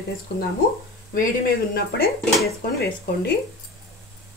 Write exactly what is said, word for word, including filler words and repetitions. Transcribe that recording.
వేసుకుందాము. వేడి మీద ఉన్నప్పుడే తీసేసుకొని వేసుకోండి.